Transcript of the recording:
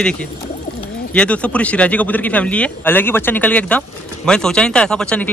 देखिए ये दोस्तों पूरी शिराजी कबूतर की फैमिली है, अलग ही बच्चा निकल गया एकदम। मैंने सोचा नहीं था ऐसा बच्चा निकले।